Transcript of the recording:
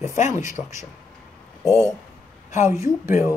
Your family structure, or how you build.